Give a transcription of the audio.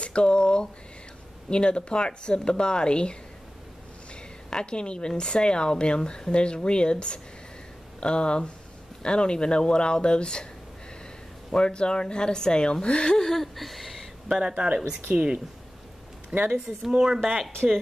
Skull, you know, the parts of the body. I can't even say all them. There's ribs. I don't even know what all those words are and how to say them. But I thought it was cute. Now this is more back to